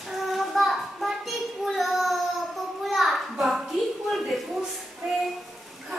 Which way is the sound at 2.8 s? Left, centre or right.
Centre.